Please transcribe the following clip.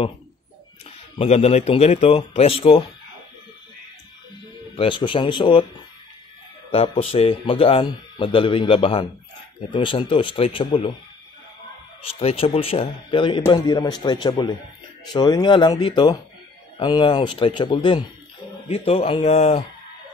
Maganda na itong ganito, presko. Presko siyang isuot. Tapos eh, magaan, madali ring labahan. Itong isang to, stretchable oh. Stretchable siya. Pero yung iba hindi naman stretchable eh. So yun nga lang dito, ang stretchable din. Dito, ang